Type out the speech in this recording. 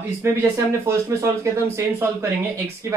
इसमें भी जैसे हमने फर्स्ट में सॉल्व किया था हम सेम सॉल्व करेंगे। X की।